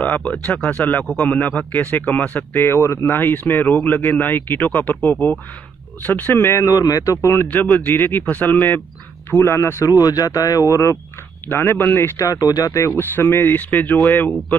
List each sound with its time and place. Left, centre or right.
0.0 s speech: centre
1.0 s a man's voice: centre
1.7 s speech: left
6.6 s speech: left
7.5 s speech: left
9.8 s speech: left
11.4 s speech: left
12.2 s speech: left
13.1 s speech: left